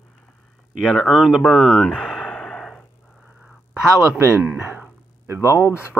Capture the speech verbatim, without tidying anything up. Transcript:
You gotta earn the burn. Palafin evolves from.